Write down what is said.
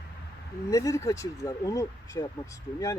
Neleri kaçırdılar onu şey yapmak istiyorum. Yani.